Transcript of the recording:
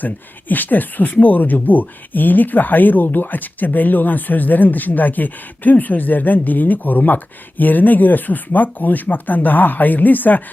İşte susma orucu bu. İyilik ve hayır olduğu açıkça belli olan sözlerin dışındaki tüm sözlerden dilini korumak. Yerine göre susmak konuşmaktan daha hayırlıysa.